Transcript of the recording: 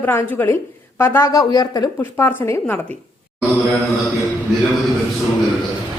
ബ്രാഞ്ചുകളിൽ പതാക ഉയർത്തലും പുഷ്പാർച്ചനയും നടത്തി. വരാൻ നടത്തിയ നിരവധി പരിശ്രമങ്ങളുണ്ട്.